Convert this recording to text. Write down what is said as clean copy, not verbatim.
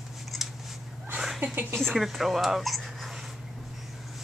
She's gonna throw up.